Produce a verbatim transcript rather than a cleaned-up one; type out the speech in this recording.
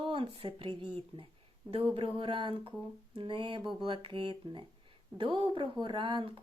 Сонце привітне, доброго ранку, небо блакитне, доброго ранку.